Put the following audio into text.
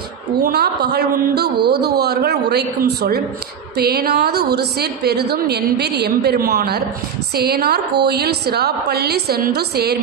ஊனாப் பகல்உண்டு ஓதுவார்கள் உரைக்கும்சொல் பேணாது ஒருசீர் பெரிதும் என்பீர் எம்பெருமானார் சேணார் கோயில் சிராப்பள்ளி சென்று சேர்மினே.